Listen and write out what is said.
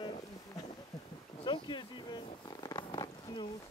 Some kids even, you know,